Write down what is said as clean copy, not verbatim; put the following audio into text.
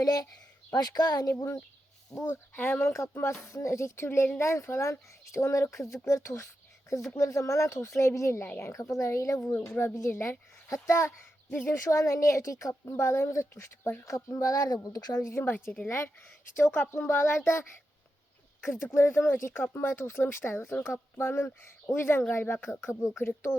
Böyle başka hani bu Herman'ın kaplumbağasının öteki türlerinden falan işte onları kızdıkları zamanlar toslayabilirler. Yani kafalarıyla vurabilirler. Hatta bizim şu an hani öteki kaplumbağalarımızı da tutmuştuk. Başka kaplumbağalar da bulduk. Şu an bizim bahçedeler. İşte o kaplumbağalar da kızdıkları zaman öteki kaplumbağayı toslamışlar. Zaten o kaplumbağanın o yüzden galiba kabuğu kırıktı.